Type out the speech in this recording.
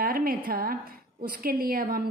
में था, उसके लिए अब हम।